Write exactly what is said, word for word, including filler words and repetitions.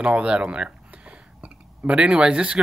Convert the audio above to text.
And all that on there. But anyways, this is